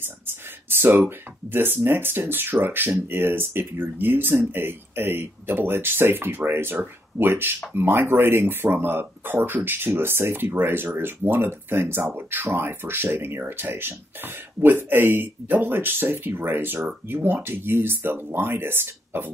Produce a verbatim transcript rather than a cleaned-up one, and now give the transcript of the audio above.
So this next instruction is if you're using a, a double-edged safety razor, which migrating from a cartridge to a safety razor is one of the things I would try for shaving irritation. With a double-edged safety razor, you want to use the lightest of